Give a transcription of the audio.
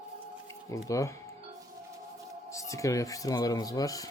Burada sticker yapıştırmalarımız var.